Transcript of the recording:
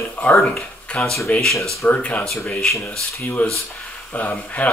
An ardent conservationist, bird conservationist. He was had a